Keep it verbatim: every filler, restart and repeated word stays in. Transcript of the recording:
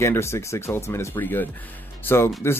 Gander six six Ultimate is pretty good. So this